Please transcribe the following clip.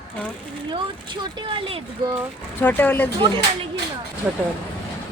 हा. यो छोटेवाले आहेत ग. छोटेवालेच घे मग. मोठेवाले घे ना. छोटेवाले.